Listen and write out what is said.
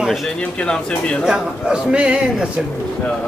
Millennium के नाम से भी है ना? उसमें है नस्ल।